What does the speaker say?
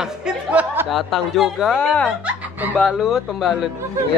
Datang juga pembalut, pembalut. Iya.